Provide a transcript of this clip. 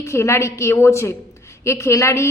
ખેલાડી કેવો છે, એ ખેલાડી.